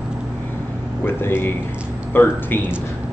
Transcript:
With a 13.